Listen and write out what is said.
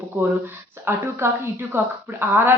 ఒప్పుకోరు. అటు కాక ఇటు కాక ఇప్పుడు ఆర్ఆర్.